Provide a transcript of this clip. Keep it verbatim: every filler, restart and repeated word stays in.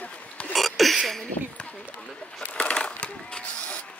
So many people can get on the bus.